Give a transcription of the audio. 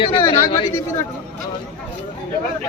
నాకు బట్టి దింపినట్టు.